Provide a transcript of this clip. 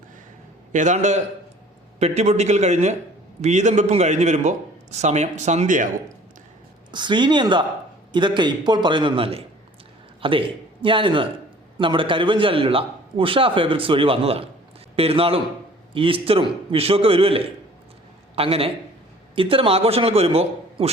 ഏതാണ്ട് പെട്ടിപൊട്ടിക്കൽ കഴിഞ്ഞ് വീതം വെപ്പും കഴിഞ്ഞ് വരുമ്പോൾ സമയം സന്ധ്യയാകും. ശ്രീനി എന്താ ഇതൊക്കെ ഇപ്പോൾ പറയുന്നതെന്നല്ലേ? അതെ, ഞാനിന്ന് നമ്മുടെ കരുവഞ്ചാലിലുള്ള ഉഷ ഫാബ്രിക്സ് വഴി വന്നതാണ്. പെരുന്നാളും ഈസ്റ്ററും വിഷുവൊക്കെ വരുമല്ലേ? അങ്ങനെ ഇത്തരം ആഘോഷങ്ങൾക്ക് വരുമ്പോൾ ഉഷ